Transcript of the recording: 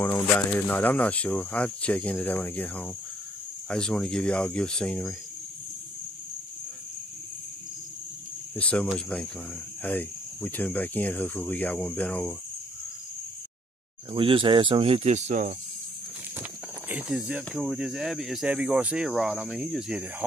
Going on down here tonight, I'm not sure. I have to check into that when I get home. I just want to give y'all good scenery. There's so much bank line. Hey, we tune back in. Hopefully we got one bent over. And we just had some hit this Zebco with this Abby. It's Abby Garcia rod. I mean, he just hit it hard.